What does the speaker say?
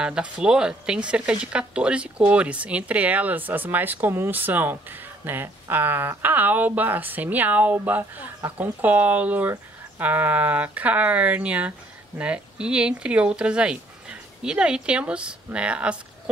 Da flor tem cerca de 14 cores, entre elas as mais comuns são, né, a alba, a semi-alba, a concolor, a cárnea, né, e entre outras aí. E daí temos, né, as